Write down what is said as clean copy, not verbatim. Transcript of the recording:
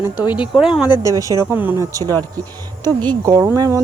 তৈরি করে আমাদের দেবে সেরকম মনে হচ্ছিলো আর কি। তো কি গরমের মধ্যে।